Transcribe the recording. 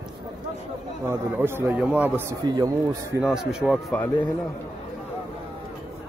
هذا العشر يا جماعة، بس في جاموس، في ناس مش واقفة عليه هنا.